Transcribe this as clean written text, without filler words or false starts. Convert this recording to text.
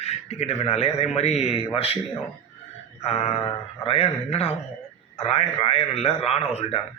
Ticket finale. அதே மாதிரி வர்ஷினியும் rayon, என்னடா ராயன் இல்லை ராணவ சொல்லிட்டாங்க.